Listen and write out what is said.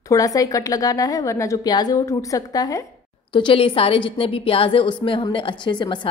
थोड़ा सा ही कट लगाना है, वरना जो प्याज है वो टूट सकता है। तो चलिए सारे जितने भी प्याज है उसमें हमने अच्छे से मसाला।